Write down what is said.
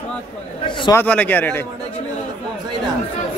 स्वाद वाला क्या रेट है?